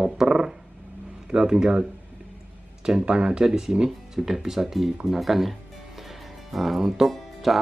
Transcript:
Koper kita tinggal centang aja di sini, sudah bisa digunakan ya. Nah, untuk